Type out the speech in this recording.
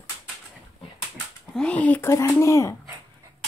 はい、いい子だね。